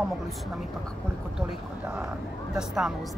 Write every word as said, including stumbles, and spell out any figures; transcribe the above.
Pomogli su nam ipak koliko toliko da, da stanu uz